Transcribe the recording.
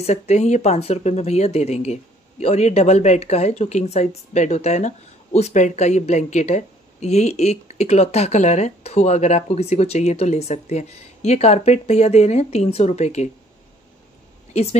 सकते हैं, ये 500 रुपये में भैया दे देंगे। और ये डबल बेड का है, जो king size bed होता है ना, उस बेड का ये ब्लैंकेट है। यही एक इकलौता कलर है, तो अगर आपको किसी को चाहिए तो ले सकते हैं। ये कारपेट भैया दे रहे हैं 300 रुपये के। इसमें।